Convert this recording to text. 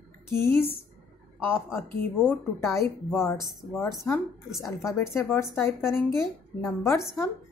Keys of a keyboard to type words. Words हम इस alphabet से वर्ड्स type करेंगे, नंबर्स हम।